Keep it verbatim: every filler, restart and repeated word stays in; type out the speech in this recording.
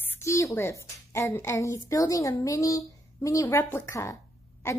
Ski lift, and, and he's building a mini, mini replica. And